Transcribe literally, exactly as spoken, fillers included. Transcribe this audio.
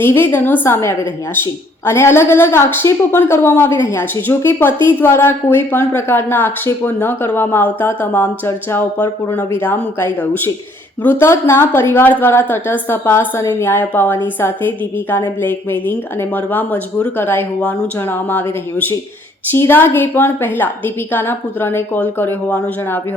નિવેદનો સામે આવી રહ્યા છે અને અલગ અલગ આક્ષેપો પણ કરવામાં આવી રહ્યા છે. જો કે પતિ દ્વારા કોઈ પણ પ્રકારના આક્ષેપો ન કરવામાં આવતા તમામ ચર્ચાઓ પર પૂર્ણ વિરામ મુકાઈ ગયું છે. મૃતકના પરિવાર દ્વારા તટસ્થ તપાસ અને ન્યાય અપાવવાની સાથે દીપિકાને બ્લેકમેલિંગ અને મરવા મજબૂર કરાઈ હોવાનું જણાવવામાં આવી રહ્યું છે. ચિરાગે પણ પહેલા દીપિકાના પુત્રને કોલ કર્યો હોવાનું જણાવ્યું.